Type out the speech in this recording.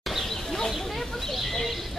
Yok, buraya bakın.